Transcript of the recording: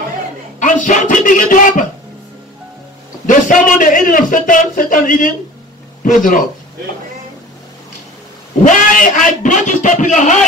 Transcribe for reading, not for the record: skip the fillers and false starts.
And something began to happen. The sermon, the Eden of Satan, Satan Eden. Praise the Lord. Why I brought this topic high?